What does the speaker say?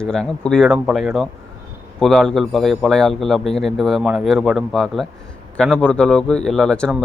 இருக்கிறாங்க. புது இடம் பழைய இடம், புது ஆட்கள் பழைய ஆட்கள் அப்படிங்கிற எந்த விதமான வேறுபாடும் பார்க்கல. கண்ணை பொறுத்தளவுக்கு எல்லா லட்சணமும்.